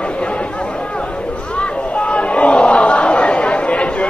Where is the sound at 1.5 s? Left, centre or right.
Left.